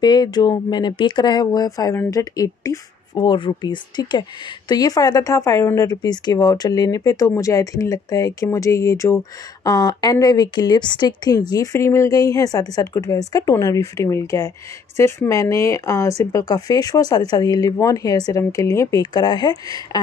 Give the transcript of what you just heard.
पे जो मैंने पे करा है वो है 584 रुपीज़, ठीक है। तो ये फ़ायदा था 500 रुपीज़ के वाउचर लेने पे। तो मुझे I think लगता है कि मुझे ये जो NYB की लिपस्टिक थी ये फ्री मिल गई है, साथ ही साथ गुड वाइब्स का टोनर भी फ्री मिल गया है। सिर्फ मैंने सिंपल का फेस वॉश साथ ही साथ ये Livon hair serum के लिए पे करा है।